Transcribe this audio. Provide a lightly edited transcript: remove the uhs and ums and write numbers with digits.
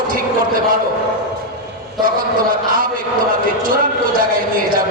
ঠিক করতে পারো, তখন তোমার আবেগ তোমাকে চূড়ান্ত জায়গায় নিয়ে যাবে।